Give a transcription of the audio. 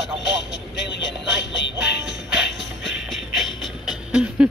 Like a harpoon daily and nightly.